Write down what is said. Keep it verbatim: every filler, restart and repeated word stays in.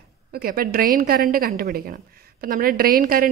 Okay, അപ്പോൾ drain current കണ്ടുപിടിക്കണം. അപ്പം നമ്മുടെ ഡ്രെയിൻ കറണ്ട്.